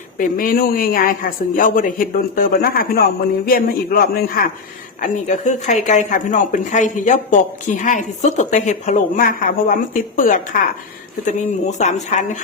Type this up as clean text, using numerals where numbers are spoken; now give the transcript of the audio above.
เป็นเมนูง่ายๆค่ะ ซึ่งเย้าบ่ได้เฮ็ดโดนเติบแล้วนะคะพี่น้องมื้อนี้เวียนมาอีกรอบนึงค่ะ อันนี้ก็คือไข่ไก่ค่ะ พี่น้องเป็นไข่ที่เย้าปอกขี้ให้ที่สุดตั้งแต่เฮ็ดพะโล้มาค่ะ เพราะว่ามันติดเปลือกค่ะก็จะมีหมูสามชั้น